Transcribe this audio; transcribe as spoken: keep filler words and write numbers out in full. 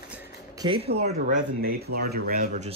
K-Pillar de Rev and May Pillar de Rev are just